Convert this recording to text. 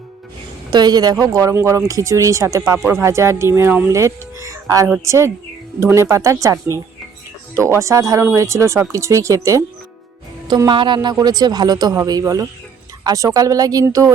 তো এই যে দেখো গরম গরম খিচুড়ি, সাথে পাঁপড় ভাজা, ডিমের অমলেট আর হচ্ছে ধনে পাতার চাটনি। তো অসাধারণ হয়েছিল সব কিছুই খেতে। তো মা রান্না করেছে, ভালো তো হবেই বলো। আর সকালবেলা কিন্তু।